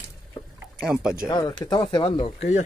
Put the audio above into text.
È un pagello. Claro, es que estaba cebando. Que ya.